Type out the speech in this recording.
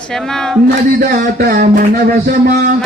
నది దాట మన వశమా.